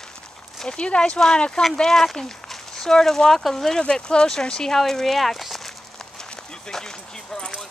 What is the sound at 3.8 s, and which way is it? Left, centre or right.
Speech, centre.